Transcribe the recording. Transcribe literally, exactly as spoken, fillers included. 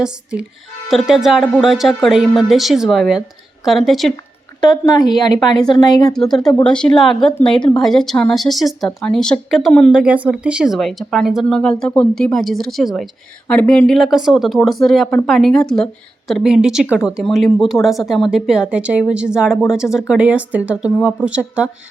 असतील तर त्या जाड बुडाच्या कढईमध्ये शिजवाव्यात, कारण त्या चिकटत नाही आणि पाणी जर नाही घातलं तर त्या बुडाशी लागत नाहीत, भाज्या छान अशा शिजतात. आणि शक्यतो मंद गॅसवरती शिजवायच्या, पाणी जर न घालता कोणतीही भाजी जर शिजवायची. आणि भेंडीला कसं होतं, थोडंसं जरी आपण पाणी घातलं तर भेंडी चिकट होते, मग लिंबू थोडासा त्यामध्ये पिळा. त्याच्याऐवजी जाड बुडाच्या जर कढई असतील तर तुम्ही वापरू शकता.